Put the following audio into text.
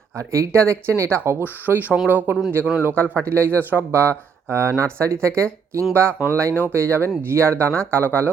আর এইটা দেখছেন, এটা অবশ্যই সংগ্রহ করুন যে কোনো local fertiliser shop বা নার্সারি থেকে, কিংবা অনলাইনেও পেয়ে যাবেন। জিয়ার দানা কালো কালো।